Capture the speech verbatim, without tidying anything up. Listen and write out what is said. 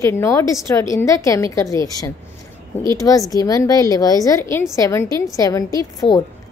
Not destroyed in the chemical reaction. It was given by Lavoisier in seventeen seventy-four.